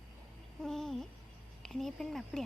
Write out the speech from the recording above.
นี่ อันนี้เป็นแบบเหรียญ